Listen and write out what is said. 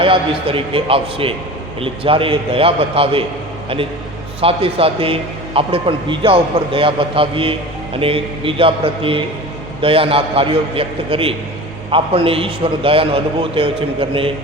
ન્યાયાધીશ તરીકે આવશે. એટલે જ્યારે એ દયા બતાવે અને સાથે સાથે આપણે પણ બીજા ઉપર દયા બતાવીએ અને બીજા પ્રત્યે દયાના કાર્યો વ્યક્ત કરી આપણને ઈશ્વર દયાનો અનુભવ થયો છે એમ કરીને.